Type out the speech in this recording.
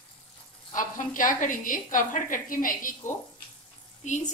अब हम क्या करेंगे, कवर करके मैगी को 3 से